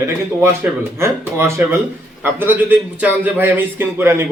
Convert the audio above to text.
এটা কিন্তু ওয়াশেবল, হ্যাঁ ওয়াশেবল। আপনারা যদি চান যে ভাই আমি স্কিন করে নিব,